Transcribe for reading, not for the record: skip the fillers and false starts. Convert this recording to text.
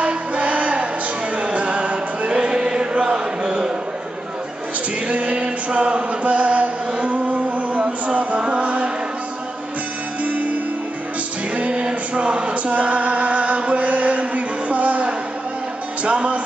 That you and I played Robin Hood, stealing from the back rooms of our minds, stealing from the time when we were fine. Time I